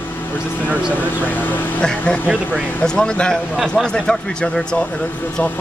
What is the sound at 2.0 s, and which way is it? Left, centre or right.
Speech, left.